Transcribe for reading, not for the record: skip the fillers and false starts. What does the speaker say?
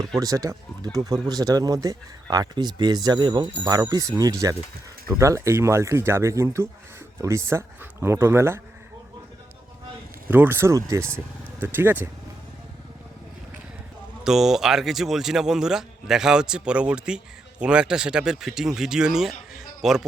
4-4 set, দুটো 4-4 set মধ্যে 8 piece base যাবে এবং 12 পিস মিড যাবে। টোটাল এই মালটি যাবে কিন্তু উড়িষ্যা মোটোমেলা রোড শোর উদ্দেশ্যে। তো ঠিক আছে, তো আর কিছু বলছি না বন্ধুরা, দেখা হচ্ছে পরবর্তী কোনো একটা সেট আপের ফিটিং ভিডিও নিয়ে। পরপর।